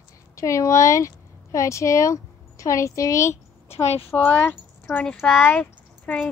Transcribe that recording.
21, 22, 23, 24, 25, 26.